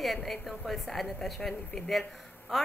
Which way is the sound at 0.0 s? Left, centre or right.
Centre.